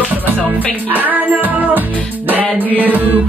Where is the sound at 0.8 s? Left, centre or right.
Right.